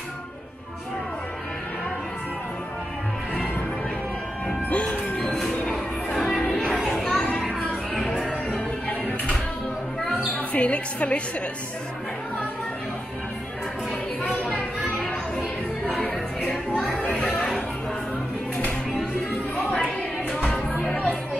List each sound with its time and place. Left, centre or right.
4.6 s music: left
5.1 s music: centre
6.9 s music: centre
7.6 s music: left
10.5 s a woman's voice: left
16.9 s chatter: left
17.3 s music: centre